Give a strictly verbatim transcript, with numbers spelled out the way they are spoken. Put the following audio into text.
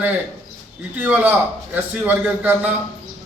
ఇటీవల ఎస్సీ వర్గీకరణ.